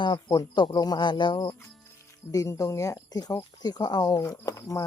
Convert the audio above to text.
ฝนตกลงมาแล้ว ดินตรงเนี้ยที่เขาเอามา